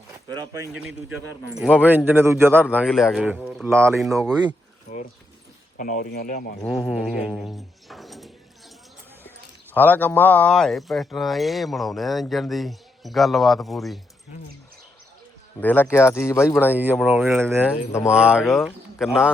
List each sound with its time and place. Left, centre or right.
0.3 s speech: centre
1.1 s speech: centre
4.9 s speech: left
6.6 s speech: centre
9.7 s speech: centre
15.6 s speech: centre
16.7 s speech: centre